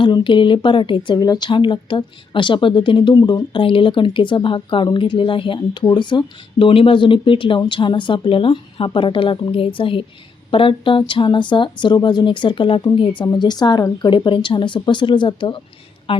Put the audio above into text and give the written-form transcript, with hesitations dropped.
घालून केलेले पराठे चवीला छान लागतात. अशा पद्धतीने दुमडून राहिलेला कणकेचा भाग काढून घेतलेला आहे आणि थोडंसं दोन्ही बाजूनी पीठ लावून छान असा आपल्याला हा पराठा लाटून घ्यायचा आहे. पराठा छान असा सर्व बाजूने एकसारखा लाटून घ्यायचा, म्हणजे सारण कडेपर्यंत छान असं पसरलं जातं. आणि